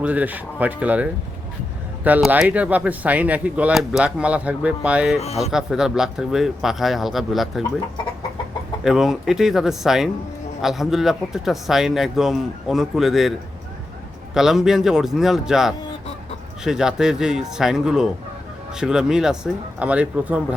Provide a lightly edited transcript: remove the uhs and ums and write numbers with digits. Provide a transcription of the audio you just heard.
যেটা হোয়াইট কালারের, তার লাইট আর বাপের সাইন একই, গলায় ব্ল্যাক মালা থাকবে, পায়ে হালকা ফেদার ব্ল্যাক থাকবে, পাখায় হালকা ব্ল্যাক থাকবে এবং এটাই তাদের সাইন। আলহামদুলিল্লাহ প্রত্যেকটা সাইন একদম অনুকূল। এদের কলম্বিয়ান যে অরিজিনাল জাত, সে জাতের যেই সাইনগুলো সেগুলো মিল আছে। আমার এই প্রথম।